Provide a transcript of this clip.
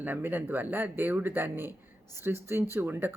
నమ్మినందువల్ల దేవుడు దాన్ని సృష్టించి ఉండక.